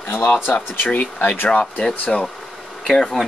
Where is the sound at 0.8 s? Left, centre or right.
Left.